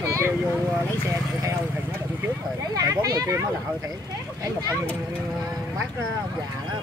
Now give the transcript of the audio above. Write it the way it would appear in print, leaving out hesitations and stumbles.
Người kia vô lấy xe chạy theo thì nó đụng trước rồi, rồi bốn người kia nó lại thì thấy một ông bác đó, ông già đó.